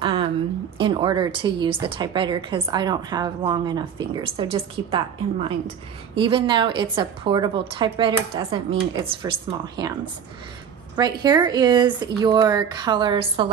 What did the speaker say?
in order to use the typewriter because I don't have long enough fingers. So just keep that in mind. Even though it's a portable typewriter, doesn't mean it's for small hands. Right here is your color selection.